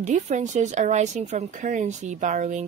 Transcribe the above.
Differences arising from currency borrowing.